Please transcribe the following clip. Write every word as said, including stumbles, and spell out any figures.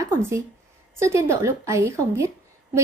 Còn gì. Dư Thiên Độ lúc ấy không biết.